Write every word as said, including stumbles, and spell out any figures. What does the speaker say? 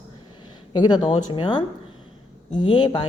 여기다 넣어주면 이의.